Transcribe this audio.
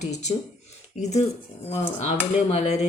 ഇത് അവൽ മലര്.